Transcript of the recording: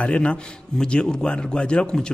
Arena mu gihe u Rwanda rwagera ku mukino.